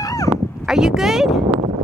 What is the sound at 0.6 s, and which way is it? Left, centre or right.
Speech, centre.